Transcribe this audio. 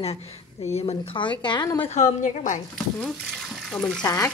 Nè, thì mình kho cái cá nó mới thơm nha các bạn. Rồi mình xả.